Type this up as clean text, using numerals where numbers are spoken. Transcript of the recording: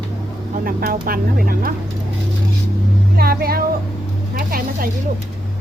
เอาน้ำเปล่าปั่นนะพี่น้องเนาะ พี่ลาไปเอา ขาไก่มาใส่ที่ลูก